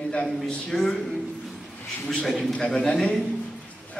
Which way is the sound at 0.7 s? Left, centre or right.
Centre.